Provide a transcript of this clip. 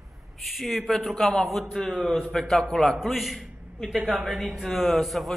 Și pentru că am avut spectacol la Cluj, uite că am venit să vă